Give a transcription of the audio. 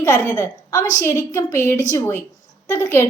കരഞ്ഞത്. അവൻ ശരിക്കും പേടിച്ചു പോയി. ഇതൊക്കെ കേട്ട്.